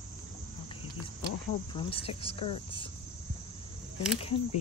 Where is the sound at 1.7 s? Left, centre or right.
Centre.